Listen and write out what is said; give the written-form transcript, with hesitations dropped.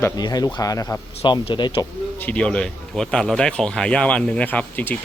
แบบนี้ให้ลูกค้านะครับ ซ่อมจะได้จบทีเดียวเลย หัวตัดเราได้ของหายากมาอันนึงนะครับ จริงๆ